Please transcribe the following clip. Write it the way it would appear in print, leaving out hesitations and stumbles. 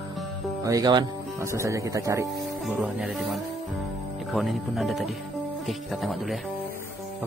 Oke kawan, langsung saja kita cari buruannya ada di mana. Di pohon ini pun ada tadi. Oke, kita tengok dulu ya.